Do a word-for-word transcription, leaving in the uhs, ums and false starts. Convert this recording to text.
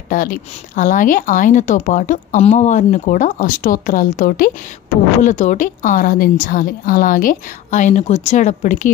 పెట్టాలి. అలాగే ఆయనతో పాటు అమ్మవారిని కూడా అష్టోత్తరాలతోటి పువ్వులతోటి ఆరాధించాలి. అలాగే ఆయనకు వచ్చేటప్పటికి.